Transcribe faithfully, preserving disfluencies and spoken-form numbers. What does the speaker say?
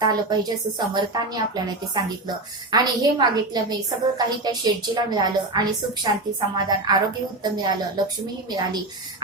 आलं पाहिजे असं समर्थांनी आपल्याला ते सांगितलं. आणि हे मागितल्यामुळे सगळं काही त्या शेटजीला मिळालं आणि सुख, शांती, समाधान, आरोग्य उत्तम मिळालं, लक्ष्मीही मिळाली.